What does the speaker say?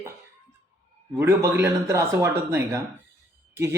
video बघितल्यानंतर असं वाटत नाही का की हे